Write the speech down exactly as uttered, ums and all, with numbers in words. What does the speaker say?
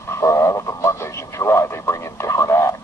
For all of the Mondays in July, they bring in different acts.